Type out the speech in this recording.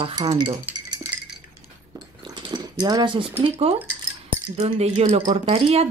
Bajando. Y ahora os explico dónde yo lo cortaría.